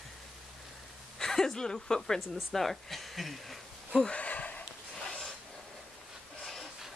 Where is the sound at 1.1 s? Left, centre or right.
Centre.